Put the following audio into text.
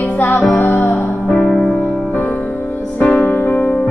Flower.